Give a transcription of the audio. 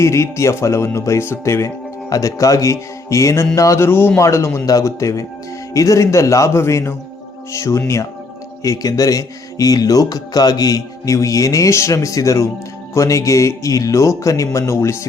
ರೀತಿಯ ಫಲವನ್ನು ಬಯಸುತ್ತೇವೆ. ಅದಕ್ಕಾಗಿ ಏನನ್ನಾದರೂ ಮಾಡಲು ಮುಂದಾಗುತ್ತೇವೆ. ಇದರಿಂದ ಲಾಭವೇನು? ಶೂನ್ಯ. ಏಕೆಂದರೆ ಈ ಲೋಕಕ್ಕಾಗಿ ನೀವು ಏನೇ ಶ್ರಮಿಸಿದರೂ ಕೊನೆಗೆ ಈ ಲೋಕ ನಿಮ್ಮನ್ನು ಉಳಿಸಿ.